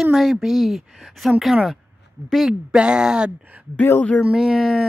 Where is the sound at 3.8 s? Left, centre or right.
Left.